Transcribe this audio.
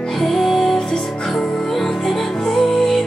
If there's a cool, then I think.